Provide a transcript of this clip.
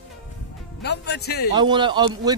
Number 2. I want to. We're